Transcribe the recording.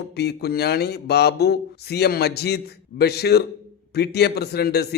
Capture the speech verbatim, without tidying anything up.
P Kunhani, Babu, C M Majeed, Basheer, P T A president C.